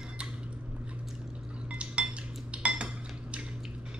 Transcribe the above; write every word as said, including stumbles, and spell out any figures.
(no speech)